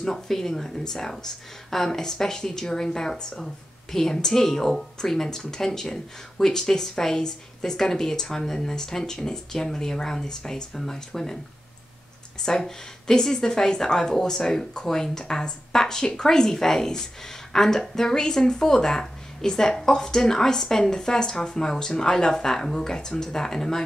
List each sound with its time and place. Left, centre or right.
0.0 s a woman's voice: centre
12.4 s a woman's voice: centre